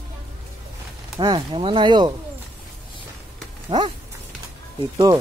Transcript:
Nah, yang mana yo? Hah? Itu.